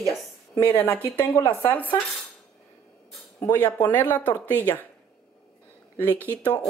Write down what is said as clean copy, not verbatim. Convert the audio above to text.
Miren, aquí tengo la salsa. Voy a poner la tortilla. Le quito